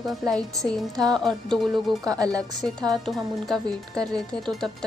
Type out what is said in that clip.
का flight same था और दो लोगों का अलग से था, तो हम उनका वेट कर रहे थे। तो तब तक।